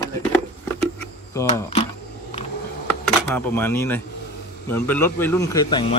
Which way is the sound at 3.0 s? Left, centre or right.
Centre.